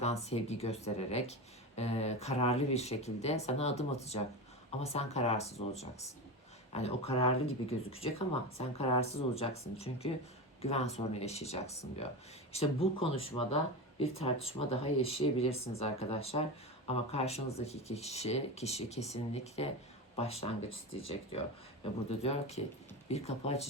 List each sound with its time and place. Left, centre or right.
0.0 s speech: centre